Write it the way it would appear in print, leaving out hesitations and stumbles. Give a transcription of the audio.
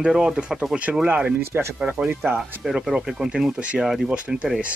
The road fatto col cellulare, mi dispiace per la qualità, spero però che il contenuto sia di vostro interesse.